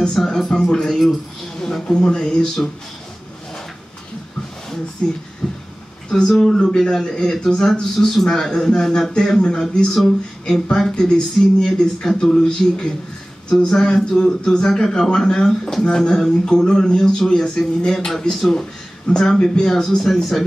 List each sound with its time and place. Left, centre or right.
0.1 s speech: centre
5.0 s speech: left
5.4 s a sound: centre
6.0 s speech: centre
7.9 s speech: centre
20.1 s speech: centre